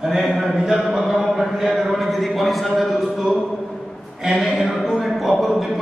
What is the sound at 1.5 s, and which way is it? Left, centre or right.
Speech, centre.